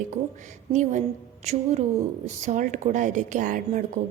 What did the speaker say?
ನೀವು ಒಂಚೂರು ಸಾಲ್ಟ್ ಕೂಡ ಇದಕ್ಕೆ ಆ್ಯಡ್ ಮಾಡ್ಕೋಬೋದು.